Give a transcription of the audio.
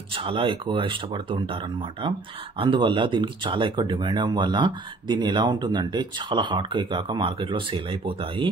చాలా ఎక్కువగా ఇష్టపడుతూ ఉంటారనమాట. అందువల్ల దీనికి చాలా ఎక్కువ డిమాండ్ వల్ల దీన్ని ఎలా ఉంటుందంటే చాలా హాట్ కేక్ కాక మార్కెట్లో సేల్ అయిపోతాయి.